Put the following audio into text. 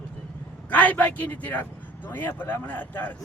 કાંઈ બાકી નથી રાખવું. તો અહીંયા ભલામણ 18.